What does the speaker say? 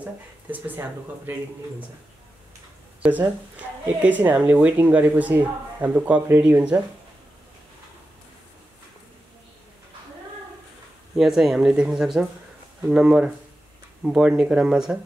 त्यसपछि हाम्रो cup ready नै हुन्छ। एकैछिन हामीले वेटिङ गरेपछि हाम्रो कप रेडी हुन्छ। यहाँ चाहिँ हामीले देख्न सक्छौँ नम्बर बढ्ने क्रममा छ।